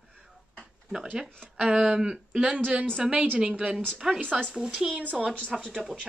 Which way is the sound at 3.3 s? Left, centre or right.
Right.